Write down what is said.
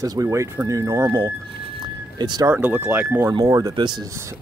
As we wait for new normal, it's starting to look like more and more that this is